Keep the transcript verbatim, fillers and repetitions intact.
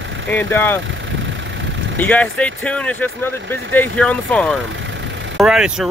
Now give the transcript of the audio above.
And uh, you guys stay tuned. It's just another busy day here on the farm. Alrighty, so.